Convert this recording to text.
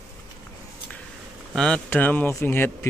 Ada moving head.